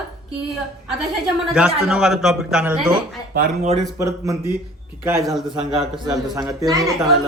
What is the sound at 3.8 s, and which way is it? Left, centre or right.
A man's voice, centre.